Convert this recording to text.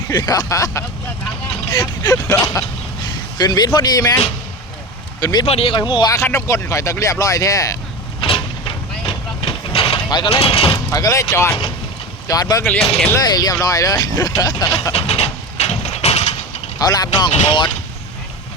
ขึ้นวิทย์พอดีไหม ขึ้นวิทย์พอดีข่อยฮู้ว่าคันน้ำกลข่อยต้องเรียบร้อยแท้ ข่อยก็เลยจอด จอดเบิ่งก็เรียกเห็นเลยเรียบร้อยเลย เขารับน้องโหด